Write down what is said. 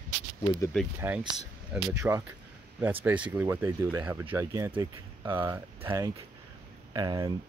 With the big tanks and the truck, that's basically what they do. They have a gigantic tank, and